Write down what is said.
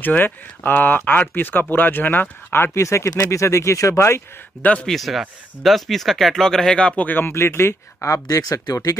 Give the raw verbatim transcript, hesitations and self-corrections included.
जो है आठ पीस का पूरा जो है ना, आठ पीस है, कितने पीस है देखिए शोएब भाई, दस पीस का, दस पीस का कैटलॉग रहेगा आपको कम्प्लीटली, आप देख सकते हो, ठीक है।